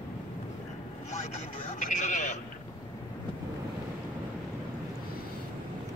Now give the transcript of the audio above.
Mike India.